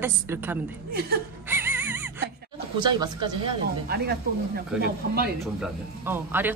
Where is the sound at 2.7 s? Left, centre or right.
Centre.